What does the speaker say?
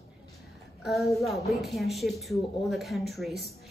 We can ship to all the countries.